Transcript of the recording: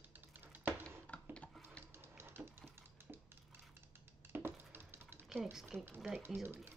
Can't escape that easily.